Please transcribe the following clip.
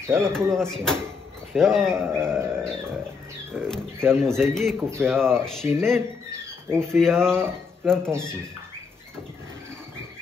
فيها la coloration، فيها الموزايك وفيها Chimel وفيها l'intensif.